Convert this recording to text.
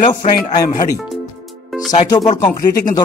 Hello friend, I am Hari. साइटों पर concreting के।